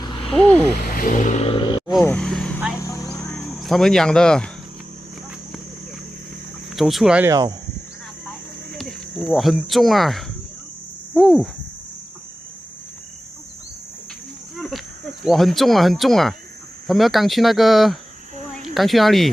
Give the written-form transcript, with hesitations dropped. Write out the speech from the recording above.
哦，哦，他们养的，走出来了，哇，很重啊，哦，哇，很重啊，很重啊！他们要刚去那个，刚去哪里？